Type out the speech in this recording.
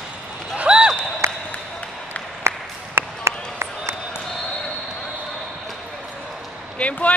Game point.